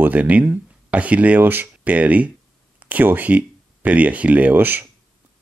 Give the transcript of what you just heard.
Δε νυν Αχιλλέως πέρι και όχι περί Αχιλλέως.